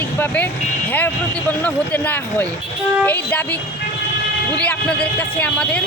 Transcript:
ভাবে হেয় প্রতিপন্ন হতে না হয়। এই দাবিগুলি আপনাদের কাছে আমাদের।